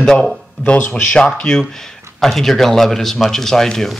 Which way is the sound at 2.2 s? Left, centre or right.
Centre.